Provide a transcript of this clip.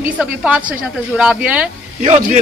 Mogli sobie patrzeć na te żurawie. I odwiedzać.